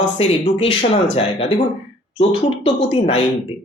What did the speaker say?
Educational জায়গা। দেখুন, চতুর্থপতি নাইনতে।